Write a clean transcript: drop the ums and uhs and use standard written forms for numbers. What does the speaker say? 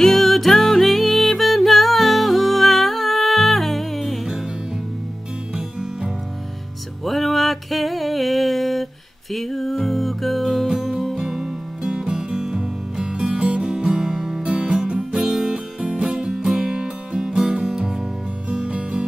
You don't even know who I am. So what do I care if you go?